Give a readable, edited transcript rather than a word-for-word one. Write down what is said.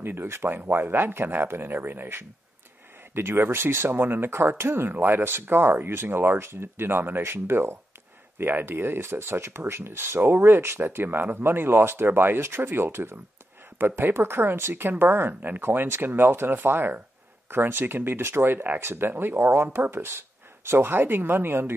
Need to explain why that can happen in every nation. Did you ever see someone in a cartoon light a cigar using a large denomination bill? The idea is that such a person is so rich that the amount of money lost thereby is trivial to them. But paper currency can burn, and coins can melt in a fire. Currency can be destroyed accidentally or on purpose. So hiding money under